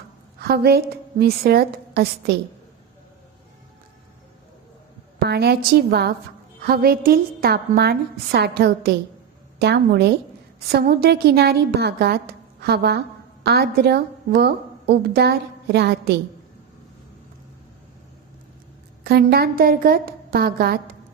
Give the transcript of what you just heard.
हवेत मिसळत असते. पाण्याची वाफ हवेतील तापमान साठवते, त्यामुळे समुद्रकिनारी भागात हवा आर्द्र व उबदार राहते. खंडांतर्गत भागात.